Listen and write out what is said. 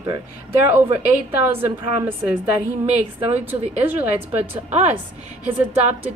There are over 8,000 promises that he makes, not only to the Israelites, but to us, his adopted